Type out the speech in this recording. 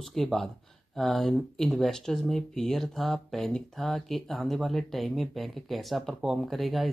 उसके बाद इन्वेस्टर्स में फियर था, पैनिक था कि आने वाले टाइम में बैंक कैसा परफॉर्म करेगा।